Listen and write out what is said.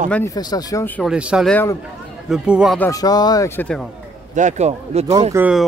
Manifestation sur les salaires, le pouvoir d'achat, etc. D'accord. Donc